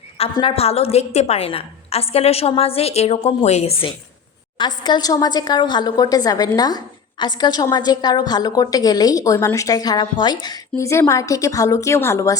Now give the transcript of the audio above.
আপনার ভালো দেখতে পারে না। আজকালের সমাজে এরকম হয়ে গেছে। আজকাল সমাজে কারো ভালো করতে যাবেন না। আজকাল সমাজে কারো ভালো করতে গেলেই ওই মানুষটাই খারাপ হয়। নিজের মার থেকে ভালো কেউ ভালোবাসে।